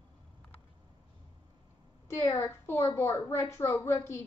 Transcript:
Derek Forbort, retro rookie